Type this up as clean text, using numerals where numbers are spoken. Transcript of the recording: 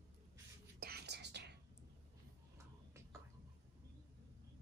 Dad sister. No, keep going.